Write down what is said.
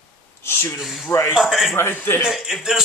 Shoot him right there. If there's